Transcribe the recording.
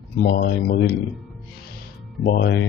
My model by.